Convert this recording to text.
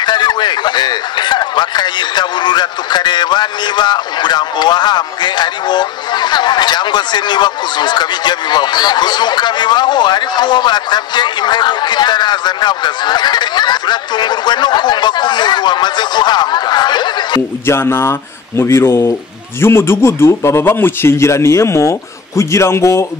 Atari we bakayitaburura, tukareba niba umurambo wahambwe ari wo cyangwa se niba kuzuka bijya bibaho. Kuzuka bibaho, ariko uwo batabye imperuka itaraza ntabwo azuka. Turatungurwa no kumva ko umuntu wamaze guhambwa. Bamujyana mu biro by'umudugudu, baba bamukingiraniyemo kugira ngo.